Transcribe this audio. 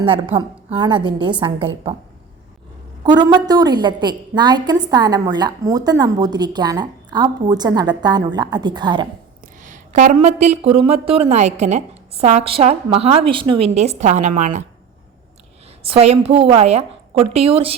സന്ദർഭം ആണതിന്റെ സങ്കല്പം. കുറുമത്തൂർ ഇല്ലത്തെ നായ്ക്കൻ സ്ഥാനമുള്ള മൂത്ത നമ്പൂതിരിക്കാണ് ആ പൂജ നടത്താനുള്ള അധികാരം. കർമ്മത്തിൽ കുറുമത്തൂർ നായ്ക്കന് സാക്ഷാൽ മഹാവിഷ്ണുവിന്റെ സ്ഥാനമാണ്. സ്വയംഭൂവായ കൊട്ടിയൂർ.